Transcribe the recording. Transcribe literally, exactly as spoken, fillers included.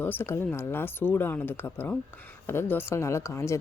தோசைக்கல் நல்லா சூடானதுக்கப்புறம், அதாவது தோசைக்கல் நல்லா காஞ்சது.